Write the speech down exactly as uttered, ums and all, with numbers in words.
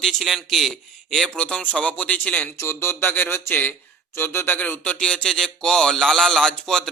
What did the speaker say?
ছিলেন কে? এ প্রথম সভাপতি ছিলেন চোদ্দ দাগের হচ্ছে চোদ্দ দাগের উত্তরটি হচ্ছে যে ক, লালা লাজপত।